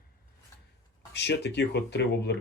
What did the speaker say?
Ще таких от три воблерка.